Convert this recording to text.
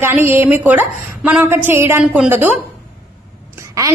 కానీ ఏమీ కూడా మనం అక్కడ చేయడానికి ఉండదు. అండ్.